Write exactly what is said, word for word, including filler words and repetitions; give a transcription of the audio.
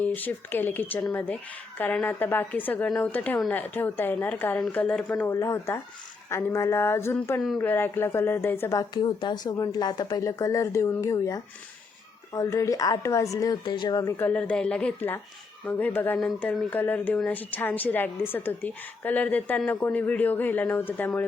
Shift केले किचनमध्ये, कारण आता बाकी सगळं नव्हतं ठेवणार ठेवता येणार, कारण कलर पण ओला होता आणि मला अजून पण रॅकला कलर द्यायचा बाकी होता. सो म्हटलं आता पहिलं कलर देऊन घेऊया. ऑलरेडी आठ वाजले होते जेव्हा मी कलर द्यायला घेतला. मग हे बघा, नंतर मी कलर देऊन अशी छानशी रॅक दिसत होती. कलर देताना कोणी व्हिडिओ घ्यायला नव्हतं, त्यामुळे.